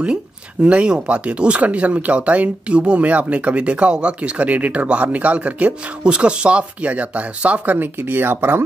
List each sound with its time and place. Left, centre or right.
0.0 s speech: right